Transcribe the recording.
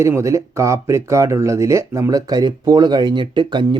മുതൽ കാപ്പിരിക്കാടുള്ളതിൽ നമ്മൾ കരിപ്പോൾ കഴിഞ്ഞിട്ട്.